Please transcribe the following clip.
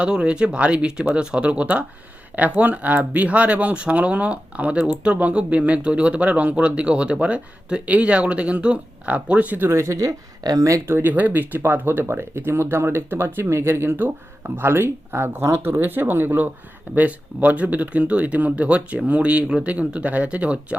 রয়েছে ভারী বৃষ্টিপাতের সতর্কতা। এখন বিহার এবং সংলগ্ন আমাদের উত্তরবঙ্গেও মেঘ তৈরি হতে পারে, রংপুরের দিকেও হতে পারে। তো এই জায়গাগুলোতে কিন্তু পরিস্থিতি রয়েছে যে মেঘ তৈরি হয়ে বৃষ্টিপাত হতে পারে। ইতিমধ্যে আমরা দেখতে পাচ্ছি মেঘের কিন্তু ভালোই ঘনত্ব রয়েছে এবং এগুলো বেশ বজ্রবিদ্যুৎ কিন্তু ইতিমধ্যে হচ্ছে, মুড়ি এগুলোতে কিন্তু দেখা যাচ্ছে যে হচ্ছে।